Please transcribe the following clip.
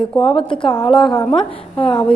கோபத்துக்கு ஆளாகாமல் அவ.